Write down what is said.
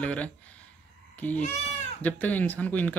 लग रहा है कि जब तक इंसान को इनकम।